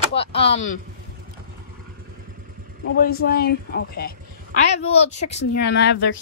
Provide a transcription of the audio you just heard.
But, nobody's laying. Okay. I have the little chicks in here, and I have their